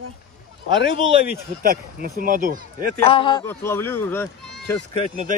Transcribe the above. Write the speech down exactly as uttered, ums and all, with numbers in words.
А рыбу ловить вот так на самодур. Это я Ага. второй год ловлю уже, честно сказать, надоело.